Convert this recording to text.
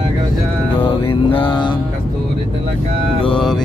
Govinda Kasturi Tilaka. Govinda.